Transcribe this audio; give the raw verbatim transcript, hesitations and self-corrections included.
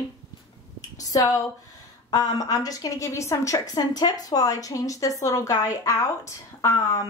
So um, I'm just gonna give you some tricks and tips while I change this little guy out. Um,